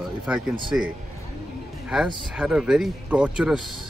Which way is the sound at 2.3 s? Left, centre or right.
Centre.